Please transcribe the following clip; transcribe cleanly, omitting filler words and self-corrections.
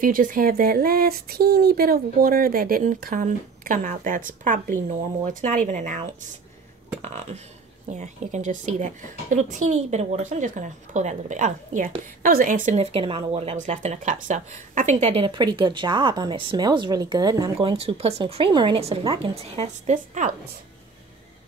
If you just have that last teeny bit of water that didn't come out, that's probably normal. It's not even an ounce. Yeah, you can just see that little teeny bit of water. So I'm just going to pull that little bit. Oh, yeah, that was an insignificant amount of water that was left in the cup. So I think that did a pretty good job. It smells really good, and I'm going to put some creamer in it so that I can test this out.